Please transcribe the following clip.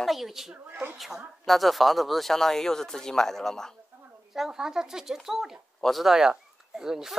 没有钱，都穷。那这房子不是相当于又是自己买的了吗？这个房子自己做的。我知道呀，你。